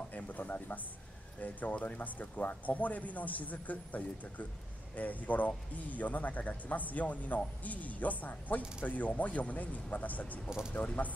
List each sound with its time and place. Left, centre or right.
0.1 s speech: left